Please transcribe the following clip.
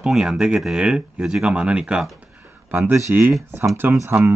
작동이 안 되게 될 여지가 많으니까 반드시 3.3